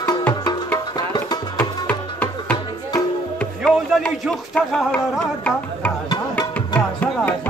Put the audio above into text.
یو ځلې جوخته غاړه راکړه، راځه راځه راځه.